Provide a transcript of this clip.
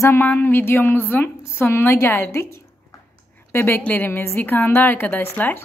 O zaman videomuzun sonuna geldik. Bebeklerimiz yıkandı arkadaşlar.